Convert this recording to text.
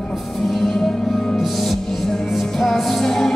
My feet, the seasons passing.